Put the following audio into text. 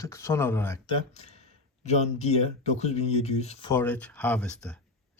Son olarak da John Deere 9700 Forage Harvester.